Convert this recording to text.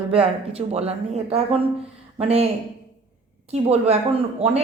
আর কিছু বলার নেই। এটা এখন মানে কি বলবো, এখন অনেক।